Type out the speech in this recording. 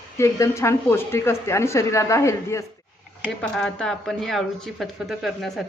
ती एकदम छान पौष्टिक असते आणि शरीराला हेल्दी असते. हे पहा, आता आपण ही आळूची फतफतं करण्यासाठी.